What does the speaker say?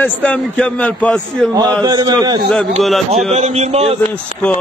Enes'ten mükemmel pas Yılmaz. Çok Aferin Enes. güzel bir gol atıyor. Aferin Yılmaz. Yıldırım Spor.